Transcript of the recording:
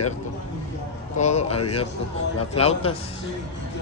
Todo abierto. Las flautas.